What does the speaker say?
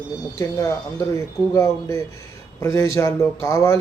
ముఖ్యంగా అందరూ ఎక్కువగా ఉండే ప్రదేశాల్లో కావాలి.